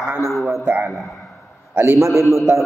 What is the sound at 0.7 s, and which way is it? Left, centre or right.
Speech, right.